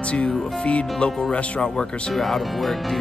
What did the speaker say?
to feed local restaurant workers who are out of work due